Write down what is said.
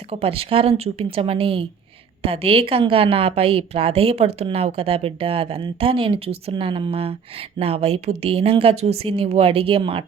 పరిష్కారం చూపించమని తదేకంగా నాపై ప్రాధేయపడుతున్నావు కదా బిడ్డ, అదంతా నేను చూస్తున్నానమ్మా. నా వైపు దీనంగా చూసి నువ్వు అడిగే మాట.